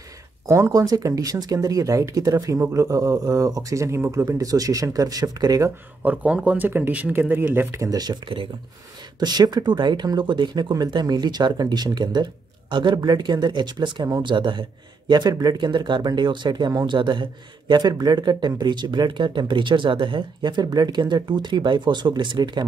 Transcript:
कौन कौन से कंडीशंस के अंदर ये राइट की तरफ oxygen haemoglobin dissociation curve shift करेगा और कौन कौन से कंडीशन के अंदर ये लेफ्ट के अंदर शिफ्ट करेगा। तो shift to right हम लोग को देखने को मिलता है मेनली चार कंडीशन के अंदर। अगर ब्लड के अंदर H+ का अमाउंट ज़्यादा है, या फिर ब्लड के अंदर कार्बन डाइऑक्साइड का अमाउंट ज़्यादा है, या फिर ब्लड का टेम्परेचर ज़्यादा है, या फिर ब्लड के अंदर 2,3 बाइफॉस्फोग्लिसरेट का।